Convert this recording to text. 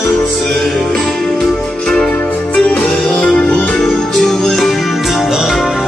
Take the way I hold you in the night.